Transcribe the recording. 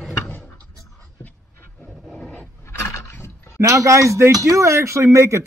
Now guys, they do actually make a